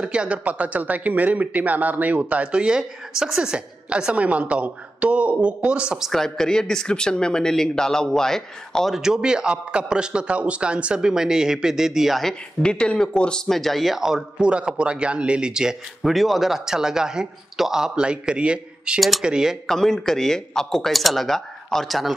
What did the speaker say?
करके अगर पता चलता है कि मेरे मिट्टी में अनार नहीं होता है तो ये सक्सेस है, ऐसा मैं मानता हूं। तो वो कोर्स सब्सक्राइब करिए, डिस्क्रिप्शन में मैंने लिंक डाला हुआ है और जो भी आपका प्रश्न था उसका आंसर भी मैंने यहीं पे दे दिया है। डिटेल में कोर्स में जाइए और पूरा का पूरा ज्ञान ले लीजिए। वीडियो अगर अच्छा लगा है तो आप लाइक करिए, शेयर करिए, कमेंट करिए आपको कैसा लगा, और चैनल।